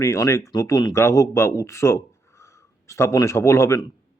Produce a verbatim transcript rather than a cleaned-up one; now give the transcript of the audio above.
অনেক নতুন গ্রাহক বা উৎস স্থাপনে সফল হবেন।